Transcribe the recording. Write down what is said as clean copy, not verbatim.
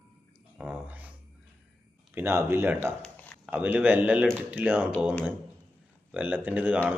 ആ പിന്നെ അവിലാട്ടാ. അവിൽ വെല്ലെല്ലാം ഇട്ടിട്ടില്ല എന്ന് തോന്നുന്നു. വെല്ലത്തിന്റെ ഇത് കാണുന്നു.